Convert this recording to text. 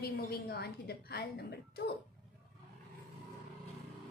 Be moving on to the pile number 2.